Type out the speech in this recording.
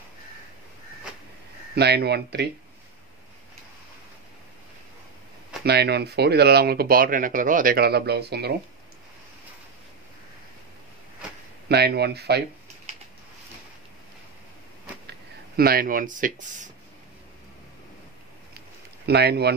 913, 914. இதெல்லாம் உங்களுக்கு பார்டர் என்ன கலரோ அதே கலரில் ப்ளவுஸ் வந்துடும். 915, 916, 9 1.